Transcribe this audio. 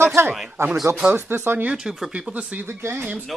Okay, I'm going to go post this on YouTube for people to see the games. No.